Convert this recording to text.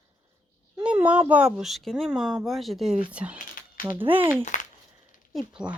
Нема бабушки, нема, бач, дивиться на двері і плаче.